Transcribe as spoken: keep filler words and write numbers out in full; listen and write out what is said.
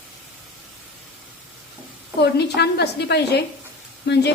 फोडणी छान बसली पाहिजे, म्हणजे.